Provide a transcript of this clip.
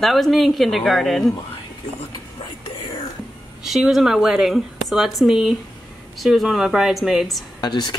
That was me in kindergarten. Oh my, look right there. She was in my wedding, so that's me. She was one of my bridesmaids. I just